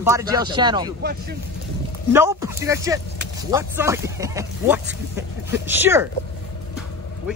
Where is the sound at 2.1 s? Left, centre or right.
Centre.